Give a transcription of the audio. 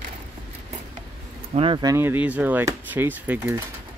Wonder if any of these are like chase figures.